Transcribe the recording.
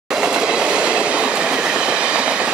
(no speech)